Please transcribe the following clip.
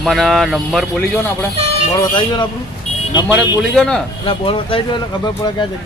મને નંબર બોલી જો ને આપણે. બોર્ડ બતાવી દો ને આપણું. નંબર જ બોલી જો ને. એટલે બોર્ડ બતાવી દો એટલે ખબર પડે કે આ જગ્યા.